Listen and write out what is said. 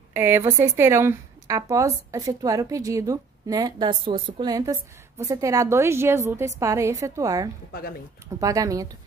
Vocês terão, após efetuar o pedido, né, das suas suculentas, você terá 2 dias úteis para efetuar o pagamento. O pagamento.